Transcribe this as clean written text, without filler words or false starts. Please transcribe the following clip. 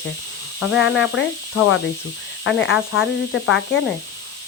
હવે આને આપણે થવા દઈશું અને આ સારી રીતે પાકે ને.